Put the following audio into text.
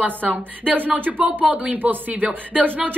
Deus não te poupou do impossível. Deus não te